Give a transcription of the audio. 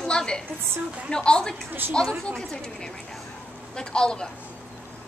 Love it. That's so bad. No, all the cool kids are doing it right now. Like all of them.